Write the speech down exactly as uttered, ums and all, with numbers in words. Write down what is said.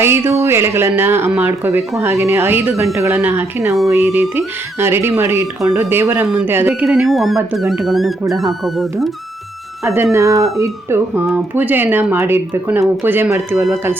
ಐದು ಎಳೆಗಳನ್ನು ಮಾಡ್ಕೋಬೇಕು. ಹಾಗೆಯೇ ಐದು ಗಂಟೆಗಳನ್ನು ಹಾಕಿ ನಾವು ಈ ರೀತಿ ರೆಡಿ ಮಾಡಿ ಇಟ್ಕೊಂಡು ದೇವರ ಮುಂದೆ, ಅದಕ್ಕೆ ನೀವು ಒಂಬತ್ತು ಗಂಟೆಗಳನ್ನು ಕೂಡ ಹಾಕೋಬೋದು. ಅದನ್ನು ಇಟ್ಟು ಪೂಜೆಯನ್ನು ಮಾಡಿಡಬೇಕು. ನಾವು ಪೂಜೆ ಮಾಡ್ತೀವಲ್ವ ಕಲಶ.